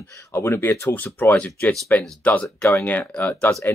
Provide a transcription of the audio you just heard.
I wouldn't be at all surprised if Djed Spence does end